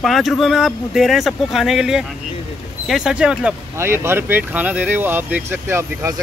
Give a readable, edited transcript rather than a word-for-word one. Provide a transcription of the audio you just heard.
5 रुपए में आप दे रहे हैं सबको खाने के लिए? हाँ जी। क्या सच है मतलब? हाँ, ये भर पेट खाना दे रहे हो, आप देख सकते हैं, आप दिखा सकते।